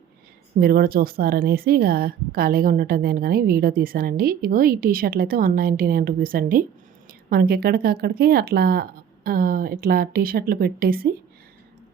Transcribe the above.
మీరు కూడా చూస్తారనేసి ఇక ఖాళీగా ఉండటం దేనికని వీడియో తీశానండి. ఇగో ఈ టీ షర్ట్లు అయితే 199 రూపీస్ అండి. మనకి ఎక్కడికక్కడికి అట్లా ఇట్లా టీ షర్ట్లు పెట్టేసి.